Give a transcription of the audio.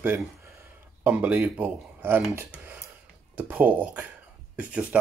Been unbelievable, and the pork is just